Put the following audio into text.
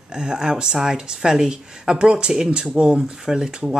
outside. It's fairly, I brought it in to warm for a little while.